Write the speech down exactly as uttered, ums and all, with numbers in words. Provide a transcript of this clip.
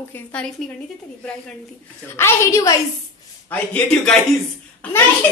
Okay, तारीफ नहीं करनी थी तेरी, बुराई करनी थी। I hate you guys. I hate you guys. नहीं।